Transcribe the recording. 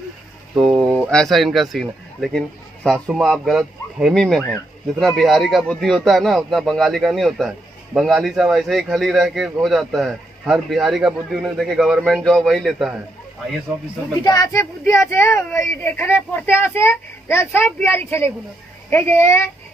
तो ऐसा इनका सीन है। लेकिन सासू माँ आप गलत फहमी में हैं, जितना बिहारी का बुद्धि होता है ना उतना बंगाली का नहीं होता है। बंगाली सब ऐसे ही खाली रह के हो जाता है। हर बिहारी का बुद्धि उन्हें देखिए गवर्नमेंट जॉब वही लेता है। IAS officer বুদ্ধিটা আছে, বুদ্ধি আছে, ওই এখানে পড়তে আসে সব বিহারি ছেলেগুলো। এই যে।